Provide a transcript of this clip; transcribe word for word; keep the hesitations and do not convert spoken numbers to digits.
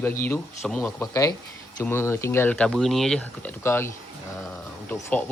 Bagi tu semua aku pakai. Cuma tinggal cover ni aja aku tak tukar lagi. Ha, untuk fork.